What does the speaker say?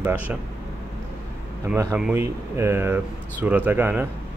باشە، ئەمە هەمووی سوورەتەکانە.